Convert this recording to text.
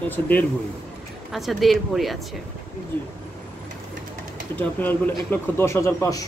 আচ্ছা, 1.5 ভরি। আচ্ছা, 1.5 ভরি আছে। জি, এটা আপনার আসবে 1,10,500।